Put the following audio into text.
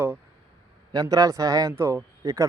యంత్రాల సహాయంతో ఇక్కడ.